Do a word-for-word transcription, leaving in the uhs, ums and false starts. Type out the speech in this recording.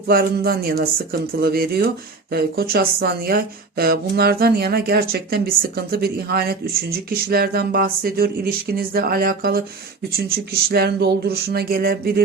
Gruplarından yana sıkıntılı veriyor. E, Koç, Aslan, Yay, e, bunlardan yana gerçekten bir sıkıntı, bir ihanet, üçüncü kişilerden bahsediyor. İlişkinizle alakalı üçüncü kişilerin dolduruşuna gelebilir.